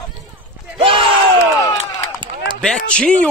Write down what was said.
Betinho.